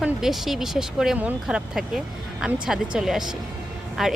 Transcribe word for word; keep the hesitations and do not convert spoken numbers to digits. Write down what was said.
বেশি বিশেষ করে মন খারাপ থাকে, আমি ছাদে চলে আসি। আর।